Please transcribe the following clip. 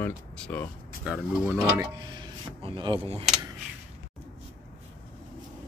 So got a new one on it, on the other one.